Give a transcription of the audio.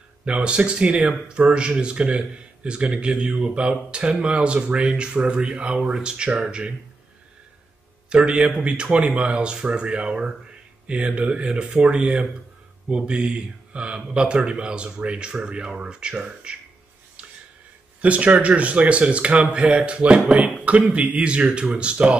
Now a 16 amp version is going to give you about 10 miles of range for every hour it's charging. 30 amp will be 20 miles for every hour, and a 40 amp will be about 30 miles of range for every hour of charge. This charger is, like I said, it's compact, lightweight, couldn't be easier to install.